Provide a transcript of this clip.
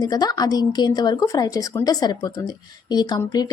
కదా, అది ఇంకేంత వరకు ఫ్రై చేసుకుంటే సరిపోతుంది. ఇది కంప్లీట్.